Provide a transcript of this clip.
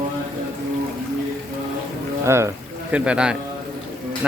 ขึ้นไปได้